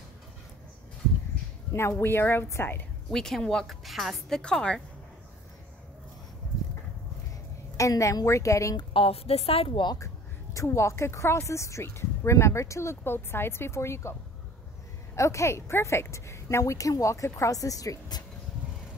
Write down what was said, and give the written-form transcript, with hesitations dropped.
Now we are outside. We can walk past the car, and then we're getting off the sidewalk to walk across the street. Remember to look both sides before you go. Okay, perfect. Now we can walk across the street.